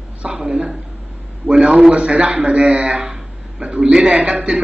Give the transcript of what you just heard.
صح ولا لا؟ ولا هو سداح مداح؟ ما تقول لنا يا كابتن.